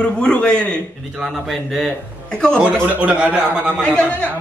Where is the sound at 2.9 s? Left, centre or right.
Centre.